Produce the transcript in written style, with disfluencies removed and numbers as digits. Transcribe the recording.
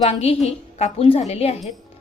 वांगी ही कापून झालेली आहेत.